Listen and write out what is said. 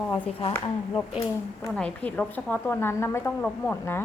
สิคะลบเอง ตัวไหนผิดลบเฉพาะตัวนั้นนะ ไม่ต้องลบหมดนะ